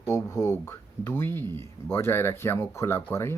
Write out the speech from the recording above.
ও ভোগ দুই বজায় রাখিয়া মোক্ষ লাভ করাই।